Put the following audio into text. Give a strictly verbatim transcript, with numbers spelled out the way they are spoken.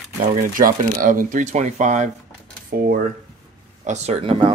Now we're gonna drop it in the oven, three twenty-five for a certain amount.